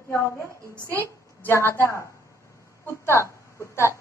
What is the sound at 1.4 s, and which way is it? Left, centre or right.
A woman's voice, left.